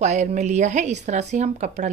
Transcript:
Square में लिया है। इस तरह से हम कपड़ा।